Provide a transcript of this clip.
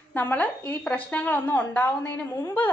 നമ്മൾ ഈ പ്രശ്നങ്ങളൊന്നും ഉണ്ടാവുന്നതിന് മുമ്പ്.